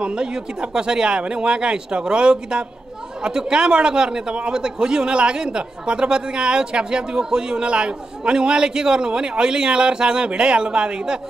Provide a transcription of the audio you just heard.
भन्दा यो किताब कसरी आयो भने उहाँ कहाँ स्टक रह्यो किताब, अब त्यो कहाँबाट गर्ने त? अब त खोजी हुन लाग्यो नि त, पत्र पत्रिका आयो, छ्याप छ्याप दियो, खोजी हुन लाग्यो। अनि उहाँले के गर्नुभयो भने अहिले यहाँ लगेर साझामा भिडाइहाल्नु भएदेखि त।